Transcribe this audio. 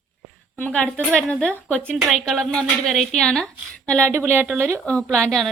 നമുക്ക് അടുത്തത് വരുന്നത് കൊച്ചിൻ ട്രൈ കളർ എന്ന് പറഞ്ഞൊരു വെറൈറ്റിയാണ്. നല്ല അടിപൊളിയായിട്ടുള്ളൊരു പ്ലാന്റ് ആണ്.